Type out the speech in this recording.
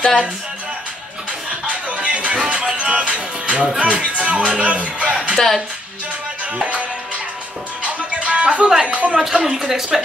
Dad. Dad. I feel like on my channel you can expect.